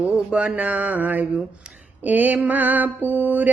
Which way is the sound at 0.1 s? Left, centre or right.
Right.